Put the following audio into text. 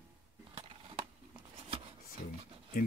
So in.